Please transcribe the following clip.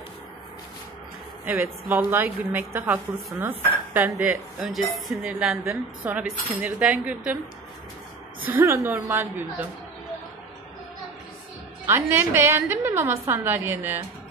Evet, vallahi gülmekte haklısınız. Ben de önce sinirlendim. Sonra bir sinirden güldüm. Sonra normal güldüm. Annem, beğendin mi mama sandalyeni?